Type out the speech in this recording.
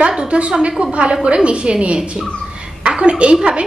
দুধের সঙ্গে খুব ভালো করে মিশিয়ে নিয়েছি। এখন এইভাবে